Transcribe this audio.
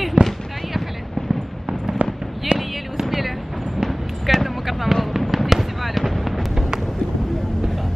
Доехали. Еле-еле успели к этому карнавалу, фестивалю.